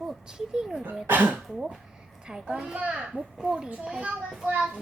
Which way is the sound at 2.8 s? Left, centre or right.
Right.